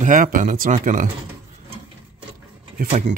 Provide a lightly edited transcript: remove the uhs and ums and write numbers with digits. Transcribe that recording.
Happen. It's not gonna, if I can.